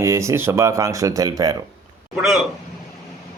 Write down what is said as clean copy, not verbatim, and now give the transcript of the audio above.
చేసి శుభాకాంక్షలు తెలిపారు. ఇప్పుడు.